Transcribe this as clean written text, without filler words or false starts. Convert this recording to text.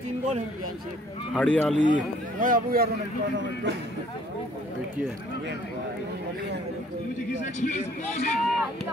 हरियाली देखिए।